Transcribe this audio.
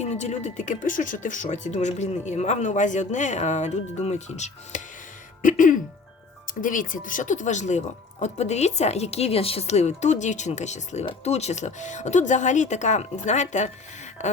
Іноді люди таке пишуть, що ти в шоці. Думаєш, блін, я мав на увазі одне, а люди думають інше. Дивіться, що тут важливо? От подивіться, який він щасливий. Тут дівчинка щаслива, тут щаслива. Отут взагалі така, знаєте,